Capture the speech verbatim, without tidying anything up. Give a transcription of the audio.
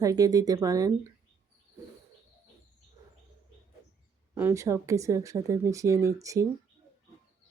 থাকে দিতে পারেন। আমি সব কিছু একসাথে মিশিয়ে নিচ্ছি।